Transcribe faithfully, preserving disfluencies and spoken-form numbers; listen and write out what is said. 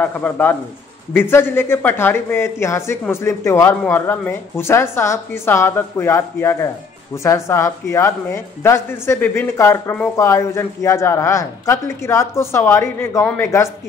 खबरदार न्यूज। विदिशा जिले के पठारी में ऐतिहासिक मुस्लिम त्योहार मुहर्रम में हुसैन साहब की शहादत को याद किया गया। हुसैन साहब की याद में दस दिन से विभिन्न कार्यक्रमों का आयोजन किया जा रहा है। कत्ल की रात को सवारी ने गांव में गश्त की।